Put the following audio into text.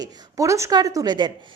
পুরস্কার তুলে দেন।